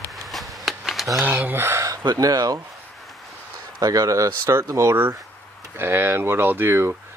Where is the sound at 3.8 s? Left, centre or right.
Right.